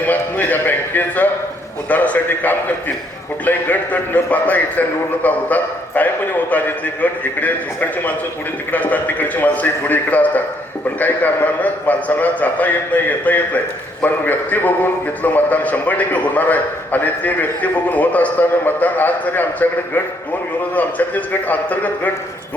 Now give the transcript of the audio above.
माध्यमातून या बँकेचा उद्धारासाठी काम करतील. कुठलाही गट तट न पाहता इथल्या निवडणुका होतात, कायपणे होतात. इथले गट इकडे, इकडची माणसं थोडी तिकडे असतात, तिकडची माणसं थोडी इकडे असतात. पण काही कारणानं माणसांना जाता येत नाही, येता येत नाही. पण व्यक्ती बघून इथलं मतदान 100% होणार आहे. आणि ते व्यक्ती बघून होत असताना मतदान आज जरी आमच्याकडे गट दोन विरोध, आमच्यातलेच गट, अंतर्गत गट.